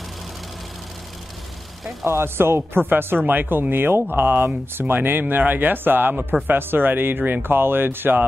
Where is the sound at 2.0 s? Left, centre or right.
Right.